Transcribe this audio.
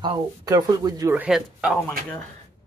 Oh, careful with your head. Oh my god.